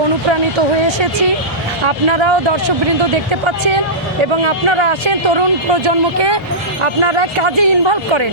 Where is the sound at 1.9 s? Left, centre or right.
Right.